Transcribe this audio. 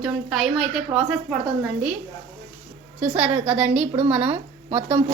కొంచెం టైం అయితే ప్రాసెస్ పడుతుందండి. చూసారు కదండి, ఇప్పుడు మనం మొత్తం.